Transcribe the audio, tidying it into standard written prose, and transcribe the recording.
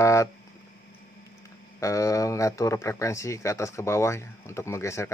Mengatur frekuensi ke atas ke bawah ya, untuk menggeser ke